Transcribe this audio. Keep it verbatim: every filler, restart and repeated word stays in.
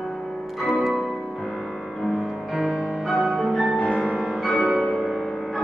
(no speech)